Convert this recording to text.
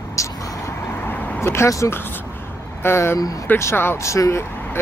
The person, big shout out to